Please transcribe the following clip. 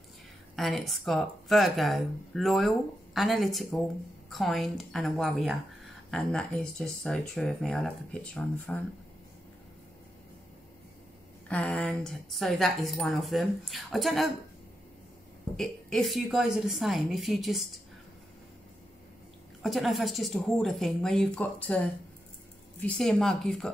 And it's got Virgo, loyal, analytical, kind, and a worrier. And that is just so true of me. I love the picture on the front. And so that is one of them. I don't know if you guys are the same. If you just, I don't know if that's just a hoarder thing where you've got to, if you see a mug, you've got